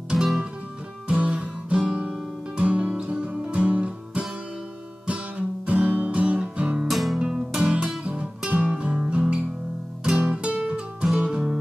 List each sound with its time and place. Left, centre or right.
1.0 s guitar: right
2.5 s music: right
5.7 s music: right
6.9 s music: centre
7.2 s music: centre